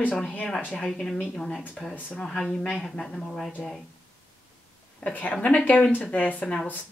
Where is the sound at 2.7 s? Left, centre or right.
Centre.